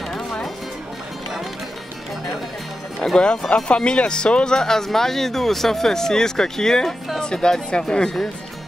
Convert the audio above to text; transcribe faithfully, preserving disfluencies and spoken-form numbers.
Agora a família Souza, às margens do São Francisco aqui, né? A cidade de São Francisco.